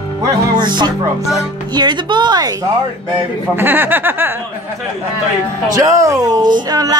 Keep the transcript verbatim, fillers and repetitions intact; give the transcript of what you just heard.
Where, where, where you starting from? Second. You're the boy. Sorry, baby. From One, two, three, four. Joe.